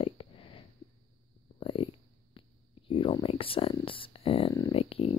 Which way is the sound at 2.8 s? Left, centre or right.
Centre.